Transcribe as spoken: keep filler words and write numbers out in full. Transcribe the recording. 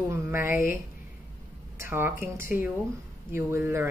My talking to you, you will learn.